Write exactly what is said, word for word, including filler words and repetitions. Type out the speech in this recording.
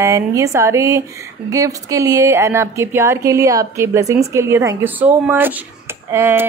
And ये सारे gifts के लिए एंड आपके प्यार के लिए, आपके ब्लेसिंग्स के लिए thank you so much. And.